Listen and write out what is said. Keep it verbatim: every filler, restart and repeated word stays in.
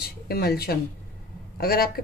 Emulsion. अगर आपके